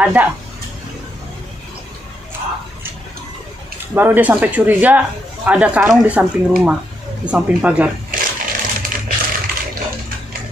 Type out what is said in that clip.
Ada. Baru dia sampai curiga ada karung di samping rumah, di samping pagar.